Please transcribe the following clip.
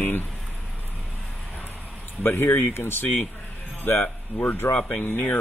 But here you can see that we're dropping near